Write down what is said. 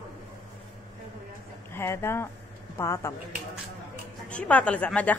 هذا باطل، ماشي باطل زعما.